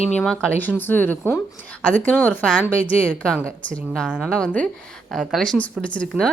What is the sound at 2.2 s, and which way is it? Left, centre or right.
Speech, left.